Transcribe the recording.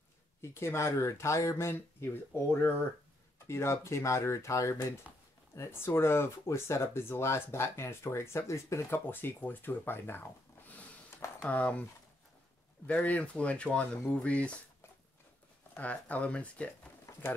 He came out of retirement. He was older, beat up, came out of retirement, and it sort of was set up as the last Batman story, except there's been a couple sequels to it by now. Very influential on the movies. Elements got